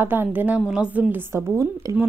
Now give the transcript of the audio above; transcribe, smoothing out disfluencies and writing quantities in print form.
عندنا منظم للصابون.